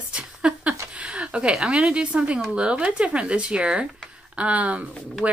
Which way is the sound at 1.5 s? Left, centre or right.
Centre.